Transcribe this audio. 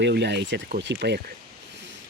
Появляється тако, типа як.